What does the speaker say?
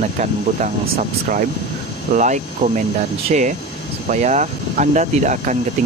Tekan butang subscribe, like, komen dan share supaya anda tidak akan ketinggalan.